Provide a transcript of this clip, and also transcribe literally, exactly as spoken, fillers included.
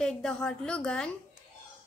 Take the hot glue gun.